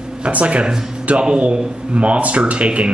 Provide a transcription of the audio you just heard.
That's like a double monster taking.